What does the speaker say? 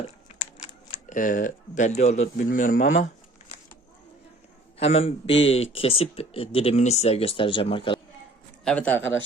Belli olur bilmiyorum ama hemen bir kesip dilimini size göstereceğim arkadaşlar. Evet arkadaşlar.